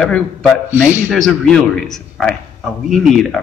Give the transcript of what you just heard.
But maybe there's a real reason, right? We need a